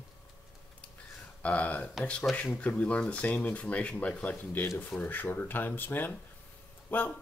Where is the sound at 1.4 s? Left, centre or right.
Left.